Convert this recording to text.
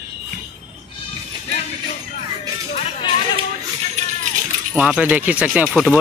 वहाँ पे देख ही सकते हैं फुटबॉल।